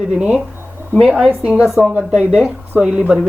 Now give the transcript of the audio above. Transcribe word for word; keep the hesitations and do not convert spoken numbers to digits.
ಇದ್ದೀನಿ. "May I sing a song" ಅಂತ ಇದೆ. ಸೊ ಇಲ್ಲಿ ಬರಿಬೇಕು.